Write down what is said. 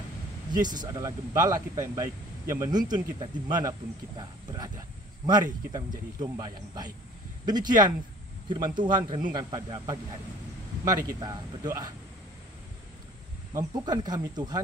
Yesus adalah gembala kita yang baik, yang menuntun kita dimanapun kita berada. Mari kita menjadi domba yang baik. Demikian firman Tuhan, renungan pada pagi hari ini. Mari kita berdoa. Mampukan kami, Tuhan,